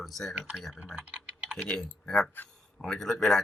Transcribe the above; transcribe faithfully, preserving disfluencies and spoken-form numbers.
โดนแทรกก็ขยับให้มันแค่นี้เองนะครับ มันก็จะลดเวลา